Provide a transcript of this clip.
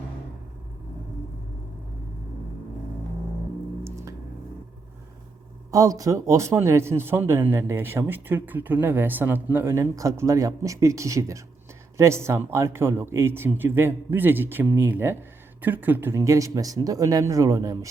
6. Osmanlı Devleti'nin son dönemlerinde yaşamış, Türk kültürüne ve sanatına önemli katkılar yapmış bir kişidir. Ressam, arkeolog, eğitimci ve müzeci kimliğiyle Türk kültürünün gelişmesinde önemli rol oynamıştır.